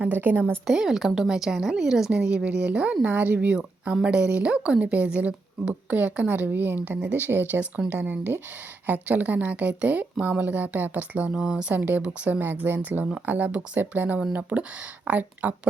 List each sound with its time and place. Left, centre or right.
0.0 s a woman's voice: right
0.7 s a woman's voice: centre
12.4 s a woman's voice: right